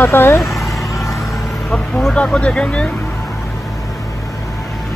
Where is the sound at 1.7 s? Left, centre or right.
Centre.